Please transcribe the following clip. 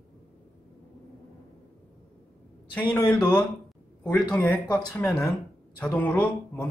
체인 오일도 오일통에 꽉 차면은 자동으로